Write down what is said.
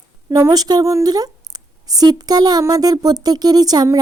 নমস্কার বন্ধুরা, শীতকালে আমাদের প্রত্যেকেরই চামড়া।